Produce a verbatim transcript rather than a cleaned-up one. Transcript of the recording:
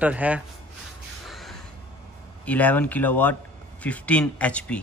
है eleven kilowatt fifteen H P.